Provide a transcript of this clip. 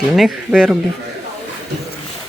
Скляних виробів.